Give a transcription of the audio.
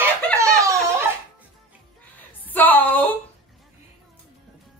No. So,